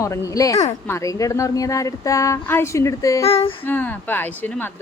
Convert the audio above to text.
ഉറങ്ങി അല്ലേ? മറിയം കിടന്നുറങ്ങിയത് ആരെടുത്താ? ആയിഷുവിന്റെ അടുത്ത്. അപ്പൊ ആയിഷുവിന്.